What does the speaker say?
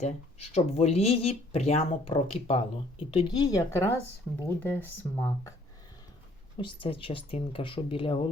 Щоб в олії прямо прокипало. І тоді якраз буде смак. Ось ця частинка, що біля голови.